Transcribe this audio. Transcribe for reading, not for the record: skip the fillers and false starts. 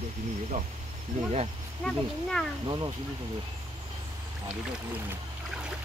Duduk sini je tau. Sini je. Nak Sini. Berenang. No, sini saja. Ha, duduk sini.